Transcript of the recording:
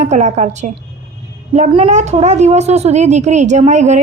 કલાકાર છે. લગ્નના થોડા દિવસો સુધી દીકરી જમાઈ ઘરે.